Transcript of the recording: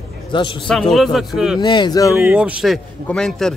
Sam Zašto se to ulazak tako? Ne, za ili uopšte komentar.